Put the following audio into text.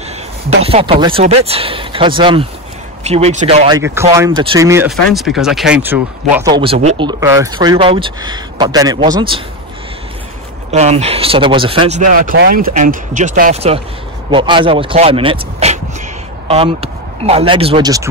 Buff up a little bit, because a few weeks ago I climbed the 2 meter fence because I came to what I thought was a through road, but then it wasn't. So there was a fence there I climbed, and just after, well, as I was climbing it, my legs were just